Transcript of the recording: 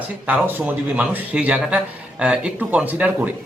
তারাও শ্রমজীবী মানুষ, সেই জায়গাটা একটু কনসিডার করে।